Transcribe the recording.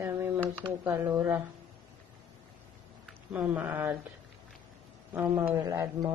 Kami man suka, Laura. Mama add. Mama will add more.